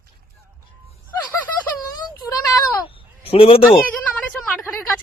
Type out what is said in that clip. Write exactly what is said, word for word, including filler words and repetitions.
ছুঁড়ে মেরে দেবো। ছুঁড়ে মেরে দেবো। এই জন্য আমার এসব মাঠঘাটের কাজ।